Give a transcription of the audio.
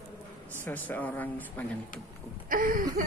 Seseorang sepanjang hidupku.